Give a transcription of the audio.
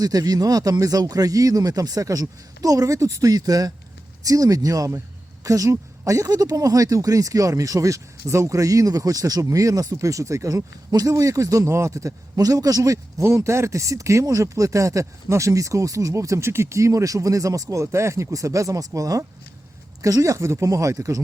Війна, там ми за Україну, ми там все, кажу. Добре, ви тут стоїте цілими днями. Кажу, а як ви допомагаєте українській армії? Що ви ж за Україну, ви хочете, щоб мир наступив, що це? Кажу, можливо, якось донатите, можливо, кажу, ви волонтерите, сітки, може, плетете нашим військовослужбовцям чи кікімори, щоб вони замаскували техніку, себе замаскували, а? Кажу, як ви допомагаєте? Кажу,